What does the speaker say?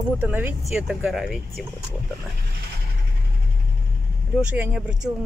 Вот она, видите, эта гора, видите, вот она. Леша, я не обратила.